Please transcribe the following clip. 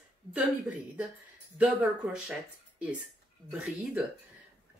Demi-bride, double crochet is bride.